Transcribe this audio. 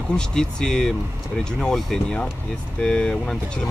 Cum știți, regiunea Oltenia este una dintre cele